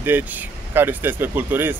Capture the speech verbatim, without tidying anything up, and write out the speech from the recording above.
Deci, care sunteți pe culturism,